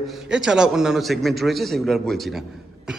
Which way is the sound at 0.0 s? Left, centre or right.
Centre.